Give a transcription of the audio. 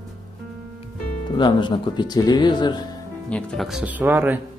Туда нужно купить телевизор, некоторые аксессуары.